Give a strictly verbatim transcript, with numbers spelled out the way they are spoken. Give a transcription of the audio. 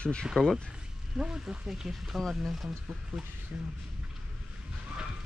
Шоколад? Ну вот, вот всякие шоколадные там сколько хочешь всего.